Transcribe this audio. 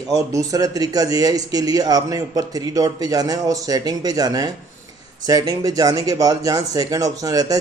और दूसरा तरीका ये है, इसके लिए आपने ऊपर 3 डॉट पे जाना है और सेटिंग पे जाना है। सेटिंग पे जाने के बाद जहाँ सेकंड ऑप्शन रहता है।